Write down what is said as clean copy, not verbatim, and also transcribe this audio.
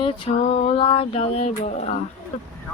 ছোলার ডালের বড়া।